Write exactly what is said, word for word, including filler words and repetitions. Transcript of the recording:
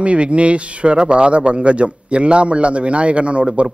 விக்னேஸ்வர பாத பங்கஜம். எல்லாம் உள்ள அந்த விநாயகனோட.